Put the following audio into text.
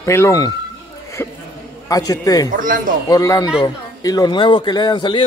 Pelón, HT, Orlando. Orlando. Y los nuevos que le hayan salido.